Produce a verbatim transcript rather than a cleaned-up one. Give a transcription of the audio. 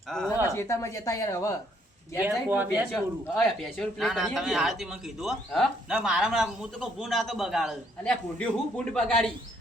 હા. ખેતરમાં જતા યાર હવે ઘેર જઈને ઘેર કોમે થોડું. ભેંસો- હા, યાર, ભેંસોનું પ્લે કરીએ ના ના તમે કે. હાલથી મને કીધું હો. હા. ના મારા હમણાં હું તો કહું ભૂંડ આ તો બગાડે. અલ્યા ભૂંડ્યું હું ભૂંડ બગાડી.